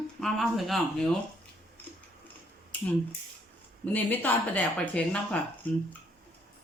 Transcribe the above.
มามาพี่น้องหิว มื้อนี้มีตอนปลาแดกปลาเค็งน้ำค่ะ